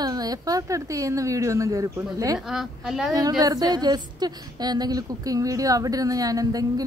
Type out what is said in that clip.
Effort എടുത്ത് ചെയ്യുന്ന video ഒന്നും കയറി പോകുന്നില്ലേ? അല്ലാതെ ഞങ്ങൾ വെറുതെ ജസ്റ്റ് എന്തെങ്കിലും കുക്കിംഗ് വീഡിയോ അവിടെ ഇരുന്ന് ഞാൻ എന്തെങ്കിലും.